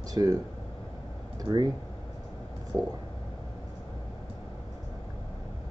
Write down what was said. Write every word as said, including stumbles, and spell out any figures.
two, three, four.